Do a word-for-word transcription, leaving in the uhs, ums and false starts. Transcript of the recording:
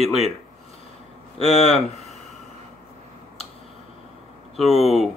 It later. Um, so.